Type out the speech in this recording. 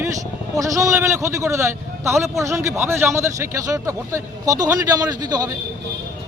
জিনিস প্রশাসন লেভেলে ক্ষতি করে দেয়, তাহলে প্রশাসন কি ভাবে যে আমাদের সেই খেসারতটা ভরতে কতখানি ড্যামারেজ দিতে হবে?